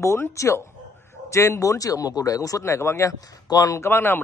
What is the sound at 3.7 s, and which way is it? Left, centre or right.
Speech, left.